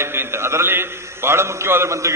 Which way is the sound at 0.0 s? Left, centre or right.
Right.